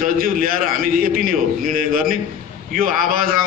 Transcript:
सचिव ल्याएर हामी यति नै हो निर्णय गर्ने। यो आवाज।